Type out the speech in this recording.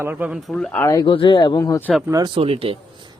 Colour পাবেন ফুল 2.5 গজে এবং হচ্ছে আপনার সলিটে।